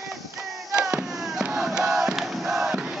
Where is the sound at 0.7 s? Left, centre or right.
Centre.